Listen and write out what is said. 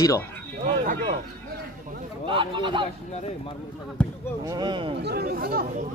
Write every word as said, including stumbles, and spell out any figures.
Zero.